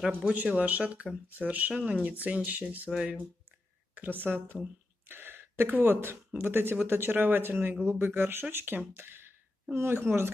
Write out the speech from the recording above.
Рабочая лошадка, совершенно не ценящая свою красоту. Так вот, вот эти вот очаровательные голубые горшочки, ну, их можно